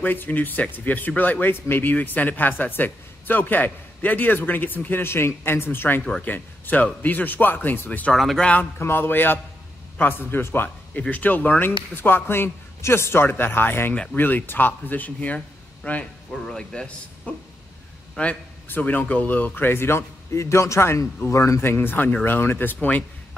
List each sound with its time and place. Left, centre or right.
0.0 s speech: left
8.1 s speech: centre
8.4 s speech: left
16.3 s speech: centre; by 23.0 s left